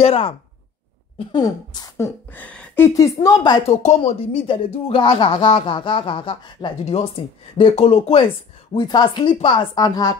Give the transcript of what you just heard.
Hear am. It is not by to come on the media, they do ga ga ga ga ga ga ga like Judy Austin. They colloquence with her slippers and her.